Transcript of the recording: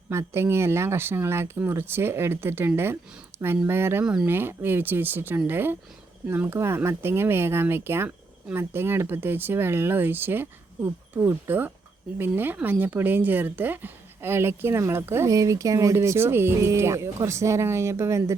മത്തങ്ങയെല്ലാം കഷ്ണങ്ങളാക്കി മുറിച്ച് എടുത്തിട്ടുണ്ട്. വൻപയർ മുന്നേ വേവിച്ച് വെച്ചിട്ടുണ്ട്. നമുക്ക് മത്തങ്ങ വേകാൻ വെക്കാം. മത്തങ്ങ അടുപ്പത്ത് വെച്ച് വെള്ളം ഒഴിച്ച് ഉപ്പ് ഇട്ടു. പിന്നെ മഞ്ഞൾപ്പൊടിയും ചേർത്ത് ഇളക്കി നമ്മൾക്ക് വേവിക്കാൻ മൂടി വെച്ച് വേവിക്കാം. കുറച്ച് നേരം കഴിഞ്ഞപ്പോൾ.